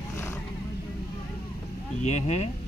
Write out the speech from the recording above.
यह।